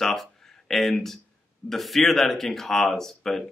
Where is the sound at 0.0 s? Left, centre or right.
Centre.